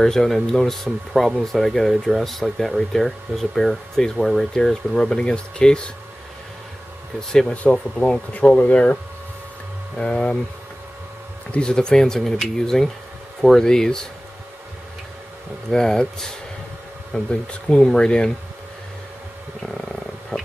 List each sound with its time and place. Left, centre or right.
0.0 s speech: centre
7.2 s speech: centre
7.5 s speech: left
9.9 s speech: left
11.5 s speech: centre
15.7 s speech: centre
19.7 s wild animals: centre